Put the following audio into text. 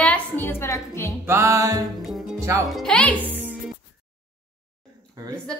Yes, Nina's better at cooking. Bye. Ciao. Peace. This is the